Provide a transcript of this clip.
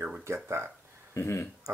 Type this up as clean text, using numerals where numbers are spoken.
Would get that. Mm-hmm.